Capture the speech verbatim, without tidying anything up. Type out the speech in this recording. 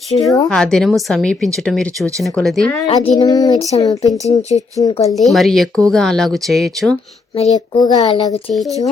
ఆ దినము సమీపించుట మీరు చూచిన కొలది, ఆ దినం మీరు సమీపించిన చూచిన కొలది, మరి ఎక్కువగా అలాగు చేయొచ్చు, మరి ఎక్కువగా అలాగ చేయొచ్చు.